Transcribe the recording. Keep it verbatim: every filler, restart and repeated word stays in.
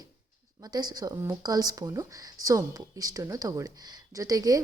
ಮತ್ತು ಸೊ ಮುಕ್ಕಾಲು ಸ್ಪೂನು ಸೋಂಪು, ಇಷ್ಟನ್ನು ತಗೊಳ್ಳಿ. ಜೊತೆಗೆ.